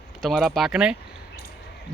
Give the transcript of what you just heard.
તમારા પાકને.